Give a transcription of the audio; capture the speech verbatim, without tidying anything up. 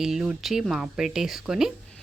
ఇల్లు ఊడ్చి మాప్ పెట్టేసుకొని.